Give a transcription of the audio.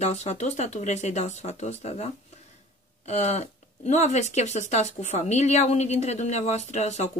Dau sfatul ăsta, tu vrei să-i dau sfatul ăsta, da? Nu aveți chef să stați cu familia, unii dintre dumneavoastră, sau cu